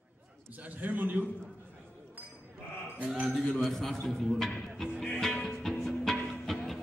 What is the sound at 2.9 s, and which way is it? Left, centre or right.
Speech, right.